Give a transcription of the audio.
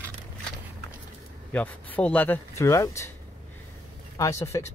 You have full leather throughout, Isofix